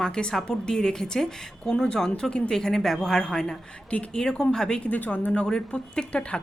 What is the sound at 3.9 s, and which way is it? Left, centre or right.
Speech, left.